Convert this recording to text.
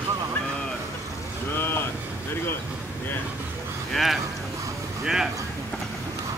Good. Good. Very good. Yeah. Yeah. Yeah.